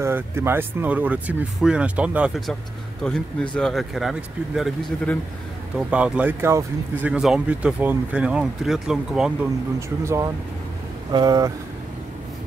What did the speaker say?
Die meisten oder ziemlich viel an Stand auf. Wie gesagt, da hinten ist ein Keramikspiel in der Wiese drin. Da baut Lake auf, hinten ist irgendein Anbieter von, keine Ahnung, Triathlon, Gewand und Schwimmsachen.